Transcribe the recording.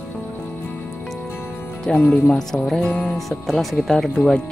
Jam 5 sore setelah sekitar 2